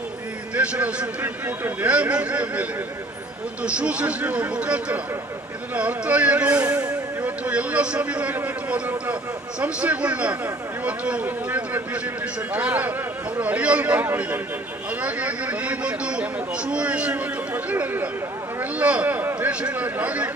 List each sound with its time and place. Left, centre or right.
0.5 s a man's voice: centre
1.2 s speech: right
3.8 s speech: centre
7.2 s a sound: right
9.6 s speech: centre